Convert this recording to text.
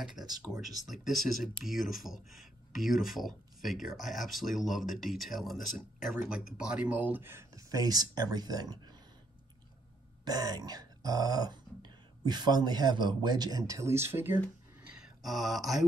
That's gorgeous. Like, this is a beautiful, beautiful figure. I absolutely love the detail on this and every, like the body mold, the face, everything. Bang. We finally have a Wedge Antilles figure. I